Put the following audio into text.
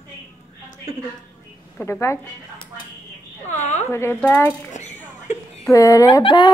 Put it back. Aw. Put it back. Put it back.